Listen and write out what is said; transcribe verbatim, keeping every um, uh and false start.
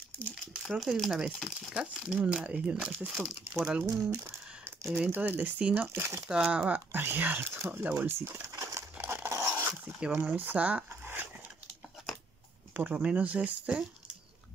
Creo que de una vez, sí, chicas. De una vez, de una vez. Esto por algún evento del destino, esto estaba abierto, la bolsita. Así que vamos a, por lo menos este.